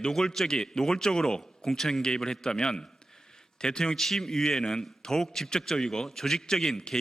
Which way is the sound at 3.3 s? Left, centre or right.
Centre.